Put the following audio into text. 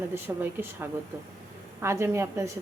আপনাদের সবাইকে স্বাগত। আজ আমি আপনাদের সাথে